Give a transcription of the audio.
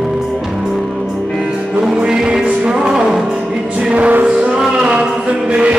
The winds grow into songs and.